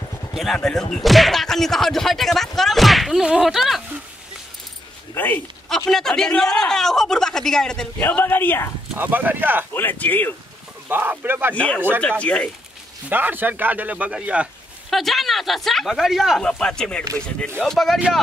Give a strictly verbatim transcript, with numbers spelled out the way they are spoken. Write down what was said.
केना भेलो? बुढ़बा कनी कह हटे के बात करब। नो हट ना। गई अपने तो बिगड़ल है, ओहो बुढ़बा के बिगाड़ देल। यो बगरिया। हां बगरिया कोना छियै? बाप रे बाप, ये ओ त छियै। डार सरकार देले बगरिया। जाना चाचा बगरिया। बुआ पाँच मिनट बैस दे। यो बगरिया।